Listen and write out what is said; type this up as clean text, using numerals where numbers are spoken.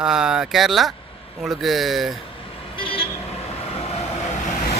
கேரளா உங்களுக்கு.